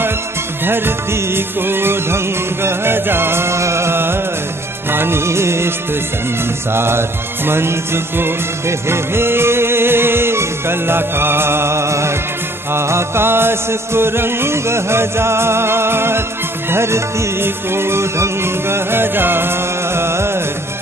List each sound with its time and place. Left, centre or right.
0.7 s music: right
6.7 s music: right